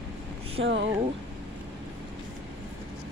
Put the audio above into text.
So.